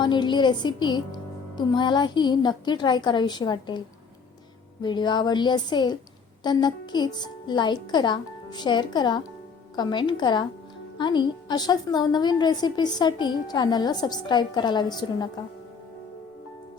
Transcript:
Idli recipe तुम्हालाही नक्की try करावीशी वाटेल. व्हिडिओ आवडली असेल तर नक्कीच लाईक करा, शेअर करा, कमेंट करा आणि अशाच नवनवीन रेसिपीजसाठी चॅनलला सबस्क्राईब करायला विसरू नका.